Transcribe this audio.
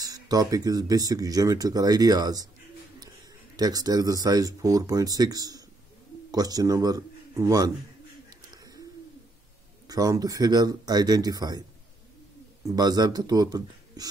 Topic is basic geometrical ideas. Text exercise 4.6, question number 1. From the figure identify. बाज़ाब्ता तौर पर।